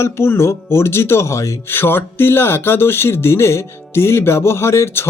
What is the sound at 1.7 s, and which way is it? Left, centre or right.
Speech, left.